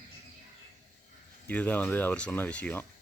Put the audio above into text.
இதுதான் வந்து அவர் சொன்ன விஷயம்.